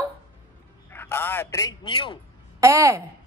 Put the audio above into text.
Ah, 3 mil? É.